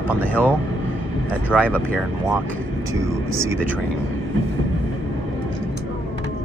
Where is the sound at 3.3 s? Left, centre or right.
Centre.